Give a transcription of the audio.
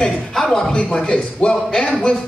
How do I plead my case? Well, and with